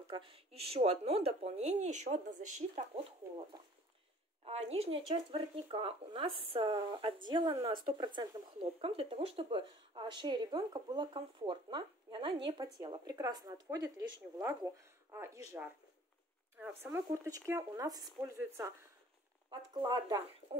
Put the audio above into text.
Еще одно дополнение, еще одна защита от холода. А нижняя часть воротника у нас отделана стопроцентным хлопком для того, чтобы шее ребенка было комфортно и она не потела. Прекрасно отводит лишнюю влагу и жар. В самой курточке у нас используется подклада.